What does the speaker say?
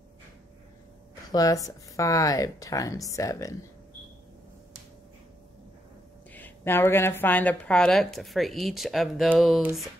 plus 5 times 7. Now we're going to find the product for each of those